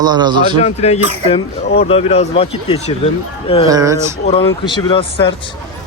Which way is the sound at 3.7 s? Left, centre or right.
Centre.